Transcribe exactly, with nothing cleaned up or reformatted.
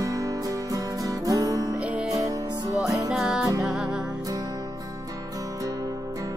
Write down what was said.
Kun en sua enää näe.